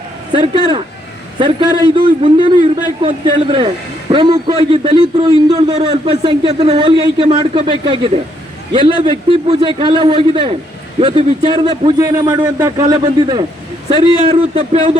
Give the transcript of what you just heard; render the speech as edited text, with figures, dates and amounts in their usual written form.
ಸರ್ಕಾರ ಇದು ಮುಂದೆನೂ ಇರಬೇಕು ಅಂತ ಹೇಳಿದ್ರೆ ಪ್ರಮುಖವಾಗಿ ದಲಿತರು, ಹಿಂದುಳಿದವರು, ಅಲ್ಪಸಂಖ್ಯಾತರನ್ನ ಓಲೈಕೆ ಮಾಡ್ಕೋಬೇಕಾಗಿದೆ. ಎಲ್ಲ ವ್ಯಕ್ತಿ ಪೂಜೆ ಕಾಲ ಹೋಗಿದೆ. ಇವತ್ತು ವಿಚಾರದ ಪೂಜೆಯನ್ನ ಮಾಡುವಂತ ಕಾಲ ಬಂದಿದೆ. ಸರಿ ಯಾರು, ತಪ್ಪು ಯಾವುದು.